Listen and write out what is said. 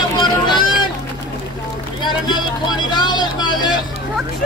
Want to run? You got another $20, my list.